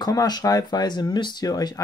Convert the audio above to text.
Kommaschreibweise müsst ihr euch